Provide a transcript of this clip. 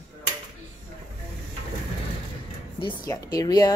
This yard area.